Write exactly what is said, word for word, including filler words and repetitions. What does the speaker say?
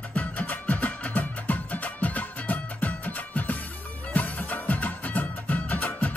(no speech)